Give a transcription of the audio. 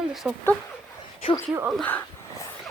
Da soktu. Çok iyi oldu.